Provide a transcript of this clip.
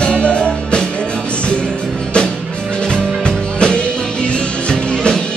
Lover, and I'm a sinner. Play my music in.